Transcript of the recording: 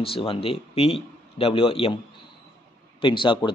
வந்து PWM பின்ஸாக.